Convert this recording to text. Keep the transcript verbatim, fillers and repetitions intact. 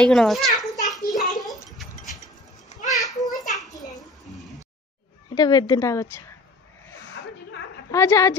ବାଇଗଣ ଗଛ। ଏଇଟା ବେଦନା ଗଛ। ଆଜା।